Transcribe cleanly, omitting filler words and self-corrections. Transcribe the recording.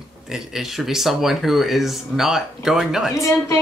It should be someone who is not going nuts.